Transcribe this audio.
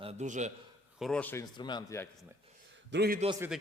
Дуже хороший інструмент, якісний. Другий досвід,